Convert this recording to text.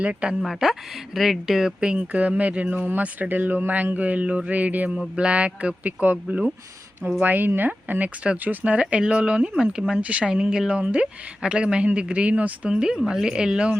Highlight అనమాట. Red, pink, maroon, mustard yellow, mango yellow, radium, black, peacock blue, wine. Next అది చూస్తున్నారా, ఎల్లోలోని మనకి మంచి షైనింగ్ ఎల్లో ఉంది. అట్లాగే మెహందీ గ్రీన్ వస్తుంది, మళ్ళీ ఎల్లో.